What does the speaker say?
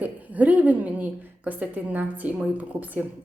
Гривень. Мені Костянтин на цій моїй покупці.